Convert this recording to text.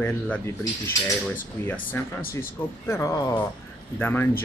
Quella di British Airways qui a San Francisco, però da mangiare.